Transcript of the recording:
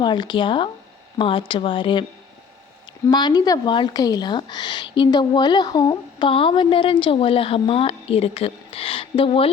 வாழ்க்கையாக மாற்றுவார். மனித வாழ்க்கையில் இந்த உலகம் பாவம் நிறைஞ்ச உலகமாக இருக்குது. இந்த